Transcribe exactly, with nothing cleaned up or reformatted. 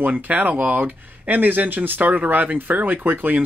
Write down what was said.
One catalog, and these engines started arriving fairly quickly in